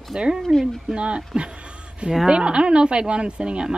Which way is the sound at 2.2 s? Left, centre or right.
Right.